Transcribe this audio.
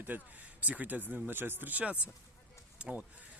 Всі хотять з ним начать встречаться. От.